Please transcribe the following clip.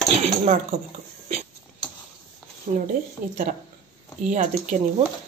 ಮಾಡ್ಕೋಬೇಕು. ನೋಡಿ, ಈ ಥರ ಈ ಅದಕ್ಕೆ ನೀವು.